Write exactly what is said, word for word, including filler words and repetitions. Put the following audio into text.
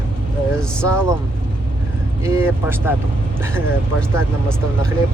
Е, З салом і паштетом. Паштет намастив на хліб.